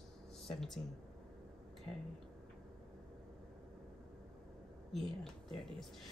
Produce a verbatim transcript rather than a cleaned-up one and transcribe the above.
seventeen. Okay. Yeah, there it is.